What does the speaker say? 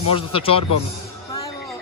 Možda sa čorbom? Pa evo,